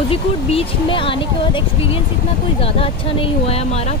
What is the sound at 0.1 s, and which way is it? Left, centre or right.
Speech, left.